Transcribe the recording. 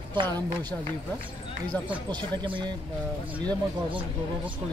আৰম্ভ হৈছে আজিৰ পৰা। এই যাত্ৰাত উপস্থিত থাকি আমি নিজে মই গৌৰৱবোধ কৰিছোঁ।